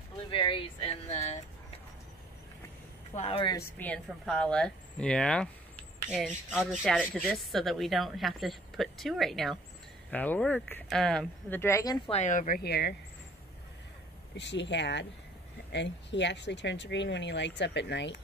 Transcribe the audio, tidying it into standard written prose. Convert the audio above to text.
Blueberries and the flowers being from Paula. Yeah. And I'll just add it to this so that we don't have to put two right now. That'll work. The dragonfly over here she had, and he actually turns green when he lights up at night.